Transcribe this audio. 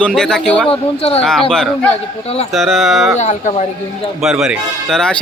दोन देता किंवा दोन चार हजार काय मागून घ्यायचे पोटाला. तर या हलका बारीक घेऊन जा. बरोबर आहे. तर अशा.